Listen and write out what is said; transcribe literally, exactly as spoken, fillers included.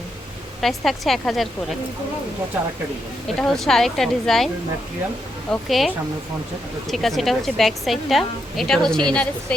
Price থাকছে এক হাজার করে। এটা হচ্ছে আরেকটা ডিজাইন। এটা হচ্ছে আরেকটা ডিজাইন। ম্যাটেরিয়াল। ওকে। সামনে ফ্রন্ট সাইড। ঠিক আছে, এটা হচ্ছে ব্যাক সাইডটা, এটা হচ্ছে ইনার।